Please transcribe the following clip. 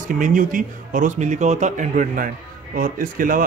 इसकी मेन्यू थी और उसमें लिखा हुआ था एंड्रॉयड 9। और इसके अलावा।